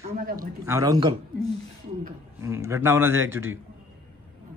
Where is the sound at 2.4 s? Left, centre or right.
Centre.